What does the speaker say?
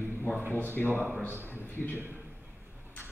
More full-scale operas in the future.